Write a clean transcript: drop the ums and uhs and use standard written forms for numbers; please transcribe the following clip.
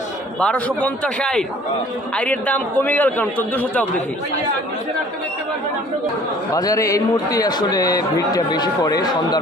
1250 আইর। আইরের দাম কমে গেল কারণ 1400 চাও দেখি। বাজারে এই মুহূর্তে আসলে ভিড়টা বেশি পড়ে সন্ধ্যার।